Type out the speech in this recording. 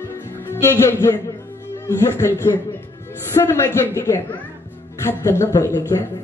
Egilgin, yiqilgin, sinmagin degan qaddimni boylagan.